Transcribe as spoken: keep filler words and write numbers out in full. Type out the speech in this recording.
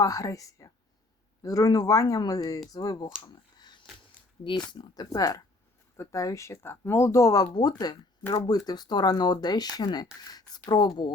Агресія. З руйнуваннями, з вибухами. Дійсно, тепер питаю ще так. Молдова буде робити в сторону Одещини спробу?